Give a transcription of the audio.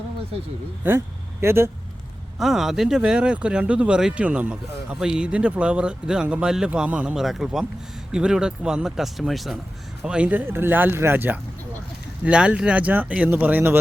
Size വരും. ഏത്? ആ, അതിന്റെ വേറെ രണ്ടുമൂന്ന് വെറൈറ്റി ഉണ്ട് നമുക്ക്. അപ്പോൾ ഇതിന്റെ ഫ്ലവർ, ഇത് അങ്കമാലിലെ ഫാമാണ്, മിറാക്കിൾ ഫാം. ഇവരിവിടെ വന്ന കസ്റ്റമേഴ്സാണ്. അപ്പോൾ അതിന്റെ ലാൽ രാജ എന്ന് പറയുന്ന.